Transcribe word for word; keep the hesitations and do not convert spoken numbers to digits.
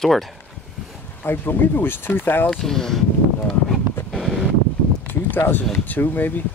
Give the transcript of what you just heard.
Restored? I believe it was two thousand and, uh, two thousand and two maybe.